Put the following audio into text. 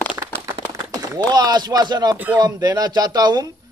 वो आश्वासन आपको हम देना चाहता हूं।